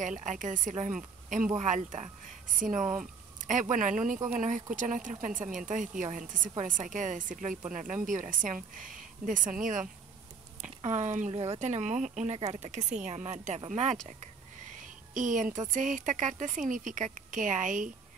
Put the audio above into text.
Hay que decirlo en voz alta, sino, bueno, el único que nos escucha nuestros pensamientos es Dios, entonces por eso hay que decirlo y ponerlo en vibración de sonido. Luego tenemos una carta que se llama Deva Magic. Y entonces esta carta significa que hay